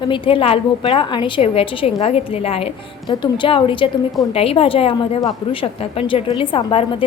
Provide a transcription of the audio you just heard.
तर मी इथे लाल भोपळा आणि शेवग्याच्या शेंगा घेतलेल्या आहेत. तर तुमच्या आवडीच्या तुम्ही कोणत्याही भाज्या यामध्ये वापरू शकता, पण जनरली सांबारमध्ये.